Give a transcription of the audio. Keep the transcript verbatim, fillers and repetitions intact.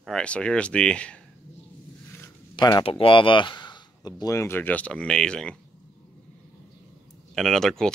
All right, so here's the pineapple guava. The blooms are just amazing. And another cool